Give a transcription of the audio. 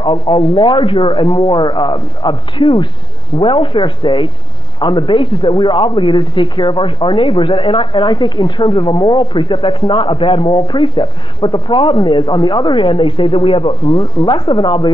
A larger and more obtuse welfare state on the basis that we are obligated to take care of our neighbors. And I think in terms of a moral precept, that's not a bad moral precept. But the problem is, on the other hand, they say that we have less of an obligation.